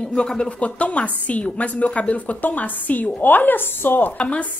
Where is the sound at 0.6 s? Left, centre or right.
Left.